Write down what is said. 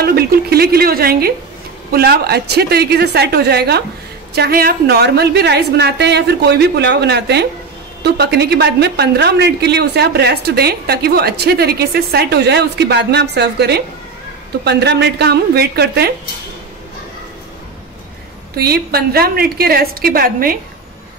आलू बिल्कुल खिले खिले हो जाएंगे, पुलाव अच्छे तरीके से सेट हो जाएगा। चाहे आप नॉर्मल भी राइस बनाते हैं या फिर कोई भी पुलाव बनाते हैं, तो पकने के बाद में 15 मिनट के लिए उसे आप रेस्ट दें ताकि वो अच्छे तरीके से सेट हो जाए। उसके बाद में आप सर्व करें। तो 15 मिनट का हम वेट करते हैं। तो ये 15 मिनट के रेस्ट के बाद में